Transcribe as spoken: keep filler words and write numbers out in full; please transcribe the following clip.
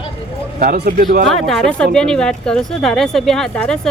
ધારાસભ્ય દ્વારા હા, ધારાસભ્યની વાત કરું છું. ધારાસભ્ય, હા, ધારાસભ્ય.